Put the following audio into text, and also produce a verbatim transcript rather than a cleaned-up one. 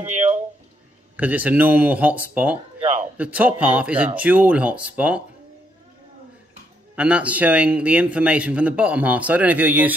Because it's a normal hotspot. The top half is a dual hotspot, and that's showing the information from the bottom half. So I don't know if you're used